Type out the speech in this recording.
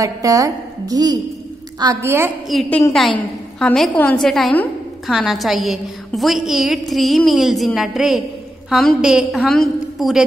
Butter, घी। आगे है eating time, हमें कौन से टाइम खाना चाहिए। We eat 3 meals in a day. हम पूरे